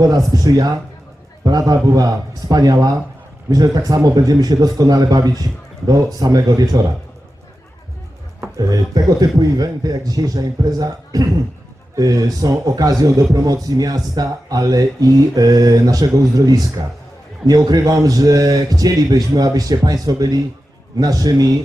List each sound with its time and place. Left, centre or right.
0.4 s a man's voice: right
8.5 s a man's voice: right